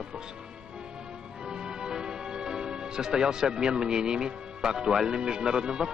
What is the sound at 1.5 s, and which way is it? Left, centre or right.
Speech, centre.